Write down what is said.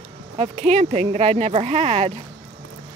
of camping that I'd never had.